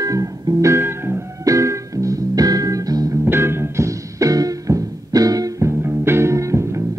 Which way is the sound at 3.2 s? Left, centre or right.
Right.